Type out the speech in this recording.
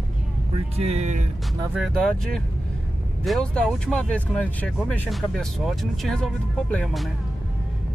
Porque, na verdade, Deus, da última vez que nós chegou mexendo no cabeçote, não tinha resolvido o problema, né?